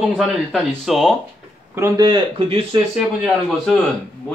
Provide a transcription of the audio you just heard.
동사는 일단 있어. 그런데 그 News at 7이라는 것은.